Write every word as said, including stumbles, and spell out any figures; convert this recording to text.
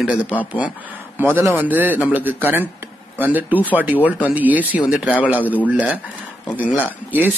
பார்ப்போம். முதல்ல வந்து நம்மளுக்கு கரண்ட் வந்து two forty volt வந்து ஏசி வந்து டிராவல் ஆகுது உள்ள, ஓகேங்களா? ஏசி.